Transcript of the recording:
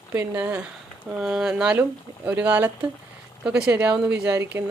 പിന്നെ എന്നാലും ഒരു കാലത്ത് ഇതൊക്കെ ശരിയാവുമെന്ന് വിചാരിക്കുന്നു.